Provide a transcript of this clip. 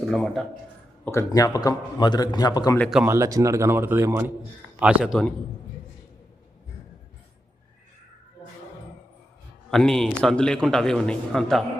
అన్నమాట. ఒక జ్ఞాపకం, మధుర జ్ఞాపకం లెక్క మళ్ళా చిన్నాడు కనబడుతుందేమో అని ఆశతోని. అన్నీ సందు లేకుండా అవే ఉన్నాయి అంతా.